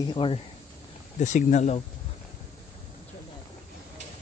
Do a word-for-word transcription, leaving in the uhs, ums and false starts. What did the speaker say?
Or the signal of.